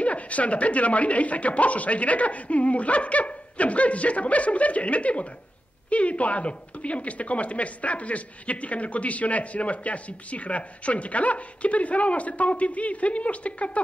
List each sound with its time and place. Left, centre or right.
0.0 s a woman's voice: left